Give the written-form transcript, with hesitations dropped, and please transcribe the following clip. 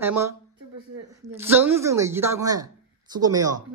来吗？这不是整整的一大块，吃过没有？